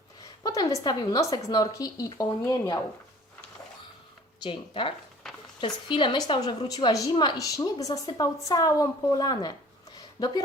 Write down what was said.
Potem wystawił nosek z norki i oniemiał. Dzień, tak? Przez chwilę myślał, że wróciła zima i śnieg zasypał całą polanę. Dopiero